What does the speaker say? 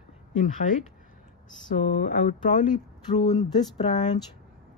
in height. So I would probably prune this branch.